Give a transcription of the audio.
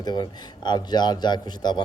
পারেন, আর যা যা খুশি তা।